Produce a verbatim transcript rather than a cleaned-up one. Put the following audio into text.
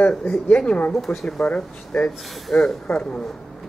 Я не могу после Барак читать э, Хармона.